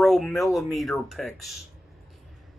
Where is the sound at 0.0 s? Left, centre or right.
Centre.